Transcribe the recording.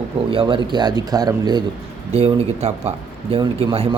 ఎవరికి అధికారం లేదు, దేవునికి తప్ప. దేవునికి మహిమ.